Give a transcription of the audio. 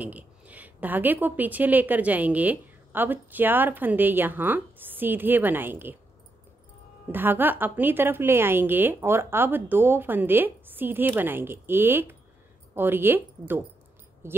धागे को पीछे लेकर जाएंगे। अब 4 फंदे यहाँ सीधे बनाएंगे, धागा अपनी तरफ ले आएंगे और अब 2 फंदे सीधे बनाएंगे, 1 और ये 2।